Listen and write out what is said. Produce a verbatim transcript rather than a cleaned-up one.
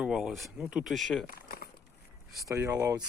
Ну, тут ще стояла оця.